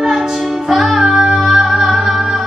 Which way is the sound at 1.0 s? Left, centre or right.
Right.